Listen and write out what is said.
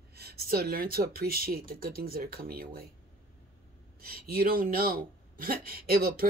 So learn to appreciate the good things that are coming your way. You don't know if a